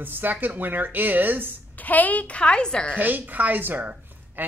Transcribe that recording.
The second winner is Kay Kyser. Kay Kyser.